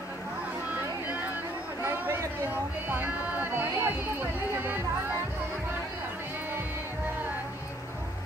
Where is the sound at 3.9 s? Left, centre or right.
Right.